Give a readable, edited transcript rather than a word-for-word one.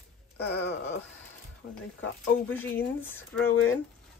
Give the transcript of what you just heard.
Oh, well, they've got aubergines growing.